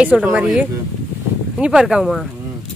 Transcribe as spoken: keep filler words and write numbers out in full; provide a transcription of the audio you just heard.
சொல்ற மாதிரி இனிப்பா இருக்காமா?